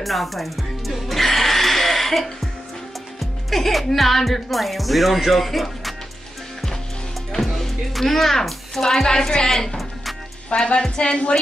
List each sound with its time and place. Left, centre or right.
0.0 s speech: centre
1.1 s music: centre
3.2 s speech: centre
7.3 s music: centre
8.0 s speech: centre
9.3 s a woman's voice: left
10.5 s music: left